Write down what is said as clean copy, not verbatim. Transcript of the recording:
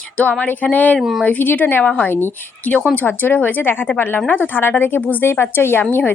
তো আমার এখানে ভিডিওটা নেওয়া হয়নি, কীরকম ঝরঝরে হয়েছে দেখাতে পারলাম না। তো থালাটা দেখে বুঝতেই পারছো ইয়াম্মি হয়েছে।